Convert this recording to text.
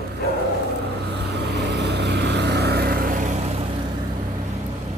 (no speech)